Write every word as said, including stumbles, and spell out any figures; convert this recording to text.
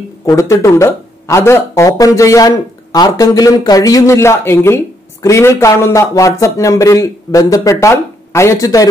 കൊടുത്തിട്ടുണ്ട്. അത് ഓപ്പൺ ചെയ്യാൻ ആർക്കെങ്കിലും കഴിയുന്നില്ല എങ്കിൽ സ്ക്രീനിൽ കാണുന്ന വാട്സപ്പ് നമ്പറിൽ ബന്ധപ്പെട്ടാൽ അയച്ചു തരുന്നതാണ്.